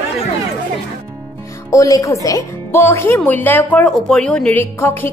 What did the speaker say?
উল্লেখ্য যে বহি মূল্যায়কৰ উপৰিও নিৰীক্ষক।